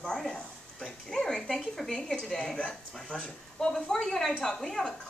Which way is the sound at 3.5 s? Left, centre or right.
Centre.